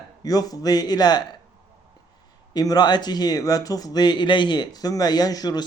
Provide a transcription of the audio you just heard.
Yufzi ila imraatihi ve tufzi ileyhi thumme yenşuru.